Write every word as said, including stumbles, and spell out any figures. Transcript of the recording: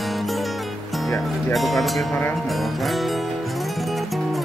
Ya, diaduk-aduk ya Farel, nggak apa-apa.